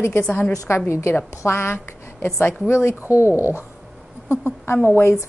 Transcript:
Gets 100 subscribers, you get a plaque. It's like really cool. I'm a ways